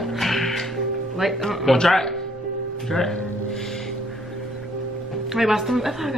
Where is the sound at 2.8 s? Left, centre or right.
Centre.